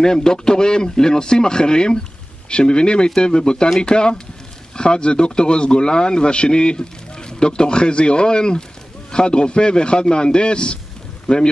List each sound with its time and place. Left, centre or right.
0.0 s a man's voice: left